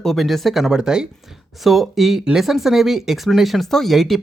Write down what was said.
Open చేస్తే కనబడతాయి. So ఈ లెసన్స్ అనేవి ఎక్స్ప్లెనేషన్స్తో 80.